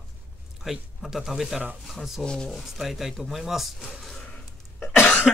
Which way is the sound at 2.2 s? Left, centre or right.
Centre.